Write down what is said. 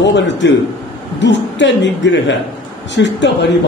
கோவனத்தில் துஷ்ட நிகிரக சிஷ்ட.